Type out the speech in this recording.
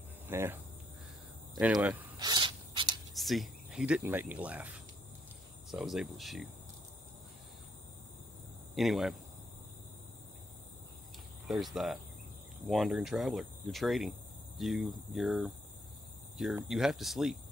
Yeah. Anyway, see, he didn't make me laugh, so I was able to shoot. Anyway, there's that. Wandering traveler. You're trading. You have to sleep.